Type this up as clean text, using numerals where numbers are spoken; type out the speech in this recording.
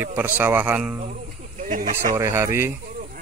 Persawahan di sore hari.